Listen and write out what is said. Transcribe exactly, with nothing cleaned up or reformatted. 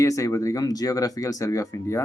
G S I பொறுத்த வரைக்கும் geographical survey of India.